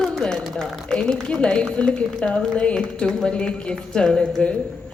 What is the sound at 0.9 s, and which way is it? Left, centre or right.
A woman's voice, centre.